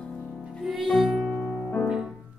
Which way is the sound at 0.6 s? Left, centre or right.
Centre.